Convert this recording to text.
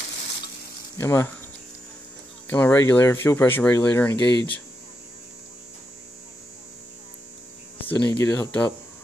Got my regulator, fuel pressure regulator, and gauge. Still need to get it hooked up.